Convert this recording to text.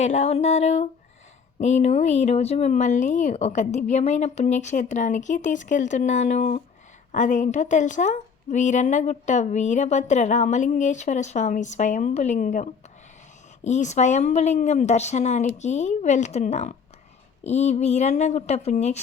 ఎలా ఉన్నారు? నేను ఈరోజు మిమ్మల్ని ఒక దివ్యమైన పుణ్యక్షేత్రానికి తీసుకెళ్తున్నాను. అదేంటో తెలుసా? వీరన్నగుట్ట వీరభద్ర రామలింగేశ్వర స్వామి స్వయంభులింగం. ఈ స్వయంభులింగం దర్శనానికి వెళ్తున్నాం. ఈ వీరన్నగుట్ట.